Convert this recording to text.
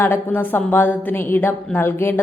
നടക്കുന്ന സംവാദത്തിന് ഇടം നൽകേണ്ട.